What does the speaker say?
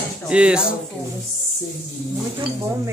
Isso. Muito bom mesmo.